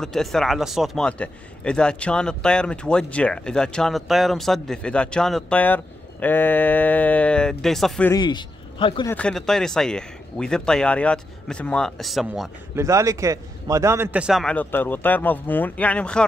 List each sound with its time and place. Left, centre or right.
0.0 s speech: centre
8.1 s a man's voice: centre
9.1 s speech: centre
12.8 s speech: centre